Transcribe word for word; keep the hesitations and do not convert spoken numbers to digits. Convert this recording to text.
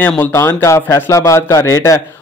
मुल्तान का, फैसलाबाद का रेट है।